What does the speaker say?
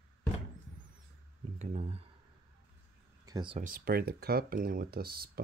I'm gonna, okay, so I sprayed the cup, and then with the